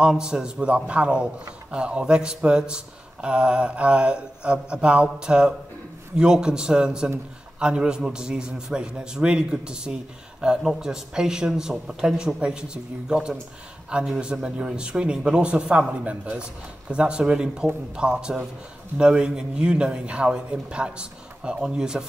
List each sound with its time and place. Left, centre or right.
0.1 s speech: centre